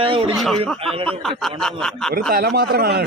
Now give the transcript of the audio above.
ഒടിഞ്ഞു വീഴും. അയാളോട് പോണ്ടെന്ന് പറഞ്ഞു. ഒരു തല മാത്രം കാണാൻ.